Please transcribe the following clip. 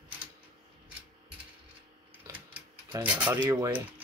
Kind of out of your way.